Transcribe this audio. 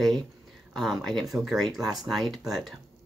I didn't feel great last night, but